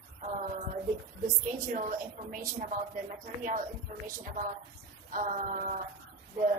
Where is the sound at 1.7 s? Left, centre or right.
Right.